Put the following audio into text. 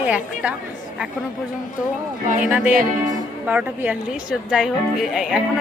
একটা এখনো পর্যন্ত এনাদের 12টা 42, যাই হোক এখনো।